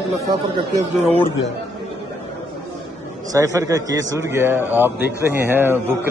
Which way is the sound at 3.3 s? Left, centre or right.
Centre.